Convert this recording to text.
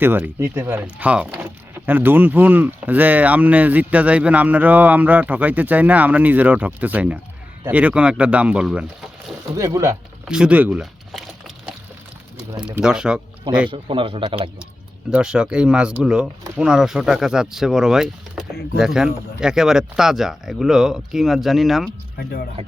পারি। নিতে পারেন। হ্যাঁ, ধুন ফুন যে আপনি জিততে যাইবেন, আপনারাও আমরা ঠকাইতে চাই না, আমরা নিজেরাও ঠকতে চাই না, এরকম একটা দাম বলবেন। শুধু এগুলা? শুধু এগুলা। দর্শক, 1500 টাকা লাগবে। দর্শক, এই মাছগুলো 1500 টাকা চাচ্ছে বড় ভাই। দেখেন একেবারে তাজা। এগুলো কি মাছ জানি নাম?